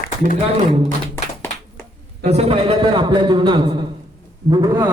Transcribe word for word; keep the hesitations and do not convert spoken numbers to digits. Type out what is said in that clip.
मित्रांनो, तसं पाहिलं तर आपल्या जीवनात गुरु हा.